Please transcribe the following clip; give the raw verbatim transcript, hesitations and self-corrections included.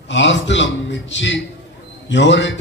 ఆస్తులు అమ్మించి ఎవరైతే.